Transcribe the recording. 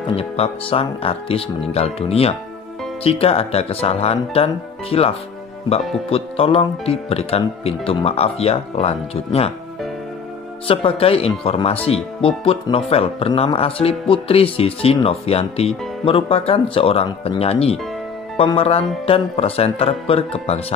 Penyebab sang artis meninggal dunia. Jika ada kesalahan dan khilaf, Mbak Puput tolong diberikan pintu maaf ya, lanjutnya. Sebagai informasi, Puput Novel bernama asli Putri Sisi Novianti merupakan seorang penyanyi, pemeran, dan presenter berkebangsaan.